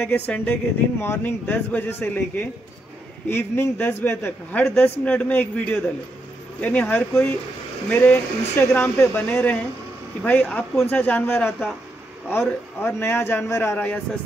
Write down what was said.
के संडे के दिन मॉर्निंग 10 बजे से लेके इवनिंग 10 बजे तक हर 10 मिनट में एक वीडियो डाले, यानी हर कोई मेरे इंस्टाग्राम पे बने रहें कि भाई आप कौन सा जानवर आता और नया जानवर आ रहा या सस्ता।